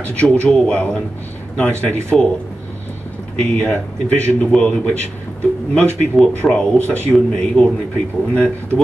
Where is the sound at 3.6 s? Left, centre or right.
Centre.